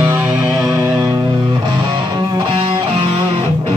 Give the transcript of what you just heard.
(no speech)